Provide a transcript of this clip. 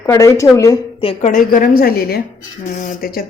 कढई ठेवली, ते कढई गरम झालेली आहे. त्याच्यात.